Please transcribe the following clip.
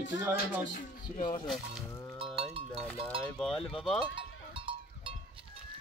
آی لالای بال بابا.